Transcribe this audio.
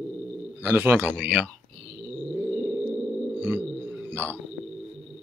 なんでそんな噛むんや。うん、なあ。